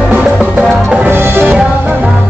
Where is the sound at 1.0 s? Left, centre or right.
Right.